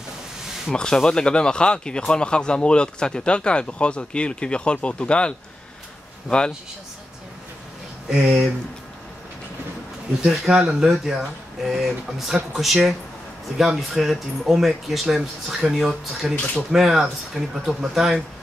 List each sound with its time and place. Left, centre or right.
0.7 s speech: centre
8.1 s speech: centre
10.2 s speech: centre